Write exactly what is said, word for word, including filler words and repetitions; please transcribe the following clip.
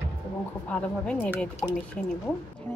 এবং খুব ভালোভাবে নেড়ে এটিকে মিশিয়ে নিব। এখানে।